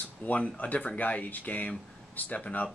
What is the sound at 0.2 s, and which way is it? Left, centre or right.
Speech, left.